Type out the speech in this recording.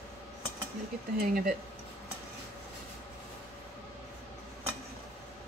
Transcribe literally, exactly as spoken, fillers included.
You'll get the hang of it.